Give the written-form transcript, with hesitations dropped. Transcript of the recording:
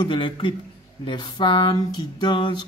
Dans les clips, les femmes qui dansent.